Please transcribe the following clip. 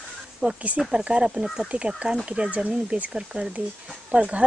वह किसी प्रकार अपने पति का काम क्रिया जमीन बेचकर कर दी, पर घर।